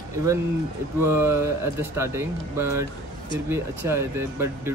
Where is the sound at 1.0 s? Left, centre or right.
Centre.